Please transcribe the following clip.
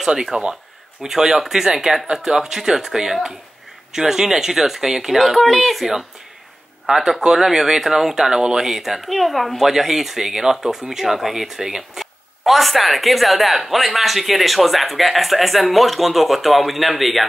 8-a van. Úgyhogy a 12, a csütörtökön jön ki. Csütörtökön, minden csütörtökön jön ki nálunk új film. Hát akkor nem jövő héten, hanem utána való héten. Jó van. Vagy a hétvégén, attól függ, mit csinálunk a hétvégén. Aztán képzeld el, van egy másik kérdés hozzátok, ezen most gondolkodtam amúgy nem régen.